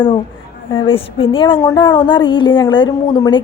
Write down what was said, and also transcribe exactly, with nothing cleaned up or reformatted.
വിശപ്പിന്റെ ഇളം കൊണ്ടാണോ എന്ന് അറിയില്ല, ഞങ്ങൾ ഒരു മൂന്ന് മണി.